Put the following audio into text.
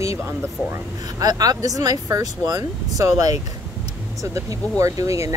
Leave on the forum. This is my first one, so the people who are doing it